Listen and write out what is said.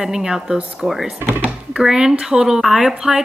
Sending out those scores. Grand total, I applied